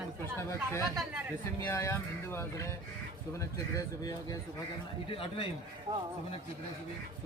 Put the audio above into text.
కృష్ణపక్షే దశమ్యాయాం ఇందువాసరే శుభనక్షత్రే శుభయోగే శుభకరణ ఇటు అటువైపు శుభనక్షత్రే శుభ.